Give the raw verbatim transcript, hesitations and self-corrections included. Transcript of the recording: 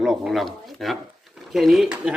รอกของเรานะครับ แค่นี้นะ